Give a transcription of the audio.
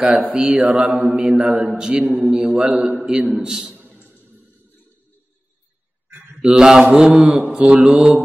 Katsiran minal jinni wal ins. Lahum qulub.